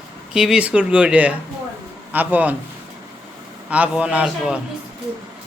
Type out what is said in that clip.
কি বিস্কুট গো এটা? আপন আপন আর পর।